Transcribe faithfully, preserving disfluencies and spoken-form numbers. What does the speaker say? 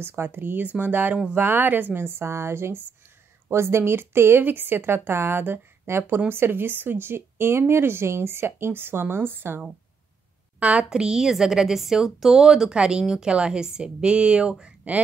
Com a atriz, mandaram várias mensagens. Özdemir teve que ser tratada, né, por um serviço de emergência em sua mansão. A atriz agradeceu todo o carinho que ela recebeu, né?